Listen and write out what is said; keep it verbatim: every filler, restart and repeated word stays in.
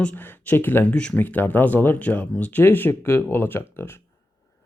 Çekilen güç miktarı da azalır. Cevabımız C şıkkı olacaktır.